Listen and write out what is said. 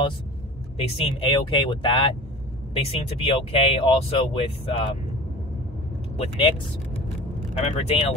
They seem A-okay with that. They seem to be okay also with Knicks. I remember Dana